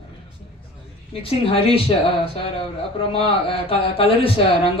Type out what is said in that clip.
Mixing Harish sir அவர், அப்புறமா colourist Ranga.